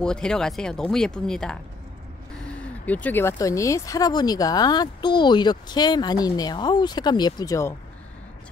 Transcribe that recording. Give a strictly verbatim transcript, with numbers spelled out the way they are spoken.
데려가세요. 너무 예쁩니다. 요쪽에 왔더니 사라보니가 또 이렇게 많이 있네요. 아우, 색감 예쁘죠.